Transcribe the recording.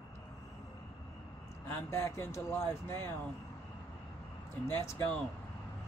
I'm back into life now, and that's gone.